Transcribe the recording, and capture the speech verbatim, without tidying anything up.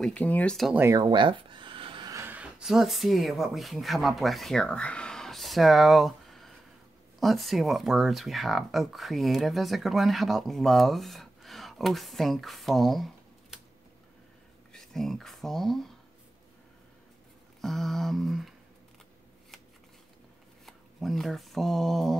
We can use to layer with. So let's see what we can come up with here. So let's see what words we have. Oh, creative is a good one. How about love? Oh, thankful. Thankful. Um, wonderful.